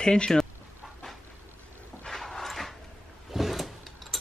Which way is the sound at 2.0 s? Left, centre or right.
Centre.